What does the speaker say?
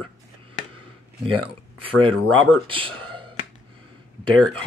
You got Fred Roberts, Derek.